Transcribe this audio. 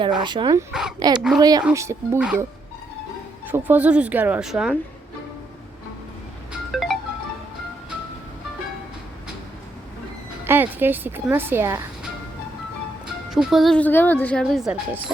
Var şu an. Evet, burayı yapmıştık. Buydu. Çok fazla rüzgar var şu an. Evet, geçtik. Nasıl ya? Çok fazla rüzgar var, dışarıdayız arkadaşlar.